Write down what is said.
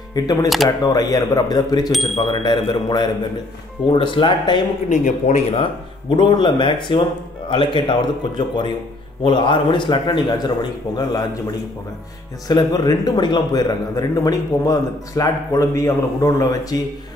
8 மணி ஸ்லாட்னா ஒரு 5000 பேர் அப்படி தான் பிரித்து வச்சுருப்பாங்க, 2000 பேர் 3000 பேர்னு. உங்களோட ஸ்லாட் டைமுக்கு நீங்கள் போனீங்கன்னா குடோனில் மேக்ஸிமம் அலோகேட் ஆகிறது கொஞ்சம் குறையும். உங்களுக்கு 6 மணி ஸ்லாட்னா நீங்கள் 5:30 மணிக்கு போங்க, இல்லை 5 மணிக்கு போங்க. சில பேர் 2 மணிக்கெலாம் போயிடுறாங்க. அந்த 2 மணிக்கு போகும்போது அந்த ஸ்லாட் குழம்பி அவங்கள குடோனில் வச்சு